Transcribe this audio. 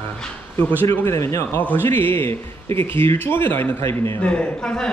그리고 거실을 오게 되면요. 거실이 이렇게 길쭉하게 나와 있는 타입이네요. 네, 판상.